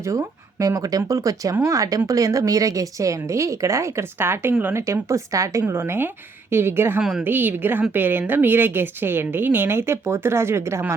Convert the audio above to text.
రోజు మేము ఒక టెంపుల్కి వచ్చాము. ఆ టెంపుల్ ఏందో మీరే గెస్ చేయండి. ఇక్కడ స్టార్టింగ్లోనే, టెంపుల్ స్టార్టింగ్లోనే ఈ విగ్రహం ఉంది. ఈ విగ్రహం పేరేందో మీరే గెస్ చేయండి. నేనైతే పోతురాజు విగ్రహం.